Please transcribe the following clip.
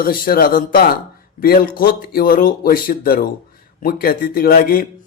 ಸದಸ್ಯರಾದಂಥ BL Khot ಇವರು ವಹಿಸಿದ್ದರು. ಮುಖ್ಯ ಅತಿಥಿಗಳಾಗಿ.